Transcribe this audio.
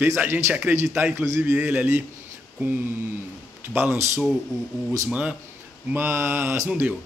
Fez a gente acreditar, inclusive ele ali, que balançou o Usman, mas não deu.